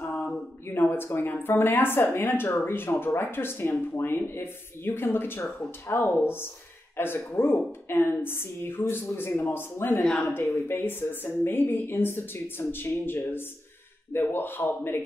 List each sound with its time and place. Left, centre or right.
0.0 s a sound: left
0.7 s a woman's voice: left
10.0 s speech: centre
10.3 s a woman's voice: left